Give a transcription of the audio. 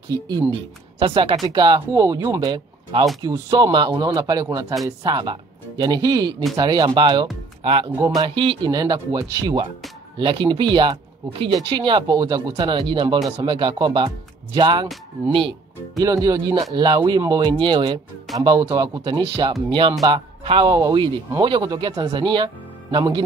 Kihindi. Sasa katika huo ujumbe au ukiusoma unaona pale kuna tarehe 7. Yaani hii ni tarehe ambayo ngoma hii inaenda kuachiwa. Lakini pia ukija chini hapo utakutana na jina ambalo linasomeka kwamba Jangni. Hilo ndilo jina la wimbo wenyewe ambao utawakutanisha miamba hawa wawili, mmoja kutokea Tanzania na mwingine.